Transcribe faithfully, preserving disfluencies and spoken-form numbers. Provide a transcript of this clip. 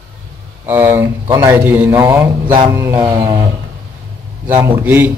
Ờ, con này thì nó RAM là RAM một gi ga.